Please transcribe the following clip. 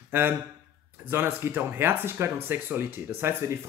Sondern es geht darum Herzlichkeit und Sexualität. Das heißt, wenn die